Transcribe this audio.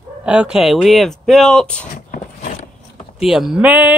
Okay, we have built the